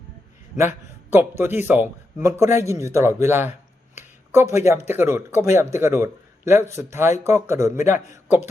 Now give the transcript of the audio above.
นะกบตัวที่สองมันก็ได้ยินอยู่ตลอดเวลา ก็พยายามจะกระโดด ก็พยายามจะกระโดด แล้วสุดท้ายก็กระโดดไม่ได้ กบ